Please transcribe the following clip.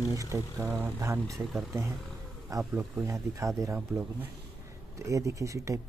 इस टाइप का धान मिसाई करते हैं, आप लोग को यहाँ दिखा दे रहा हूँ ब्लॉग में। तो ये देखिए इसी टाइप।